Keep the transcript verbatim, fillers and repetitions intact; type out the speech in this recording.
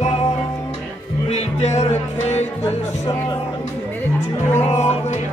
We dedicate this song to all the